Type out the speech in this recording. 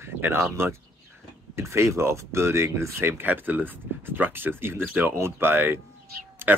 And I'm not in favor of building the same capitalist structures, even if they're owned by